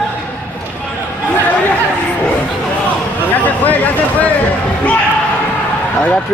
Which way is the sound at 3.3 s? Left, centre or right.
Centre.